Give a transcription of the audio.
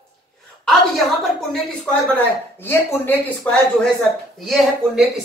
अब यहां पर पुन्नेट स्क्वायर बना है, ये पुन्नेट स्क्वायर जो है सर, ये है पुन्नेट।